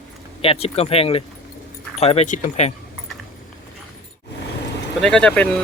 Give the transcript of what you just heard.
แอดชิดกำแพงเลย ถอยไปชิดกำแพง ตัวนี้ก็จะเป็น